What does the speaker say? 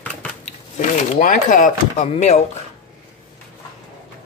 So you need 1 cup of milk.